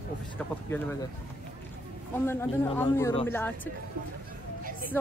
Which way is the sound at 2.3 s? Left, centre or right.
Centre.